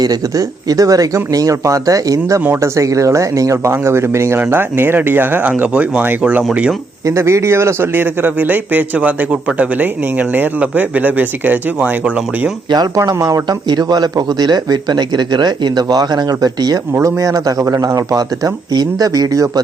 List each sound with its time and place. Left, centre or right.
0.0 s speech: right; by 6.7 s centre
7.0 s speech: right; by 12.5 s centre
13.1 s speech: right
13.7 s speech: right